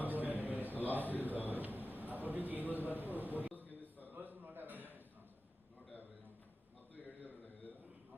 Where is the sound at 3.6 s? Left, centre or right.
Left.